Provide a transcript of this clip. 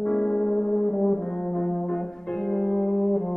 (no speech)